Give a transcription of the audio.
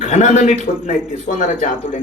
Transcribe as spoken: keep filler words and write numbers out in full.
घनानं नीट होत नाहीत ते सोनाराच्या हातोड्याने.